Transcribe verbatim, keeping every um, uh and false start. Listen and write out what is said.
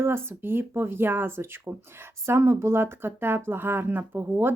Собі пов'язочку. Саме була така тепла, гарна погода.